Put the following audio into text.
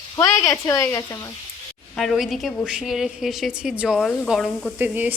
হয়ে গেছে, হয়ে গেছে আমার। আর ওইদিকে বসিয়ে রেখে এসেছি জল গরম করতে দিয়ে।